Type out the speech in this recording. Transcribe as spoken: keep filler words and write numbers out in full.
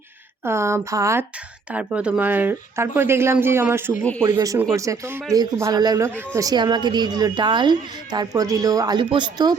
ভাত, তারপর তোমার তারপরে দেখলাম যে আমার শুভ পরিবেশন করছে, দেখে খুব ভালো লাগলো। তো সে আমাকে দিয়ে দিল ডাল, তারপর দিল আলু পোস্ত।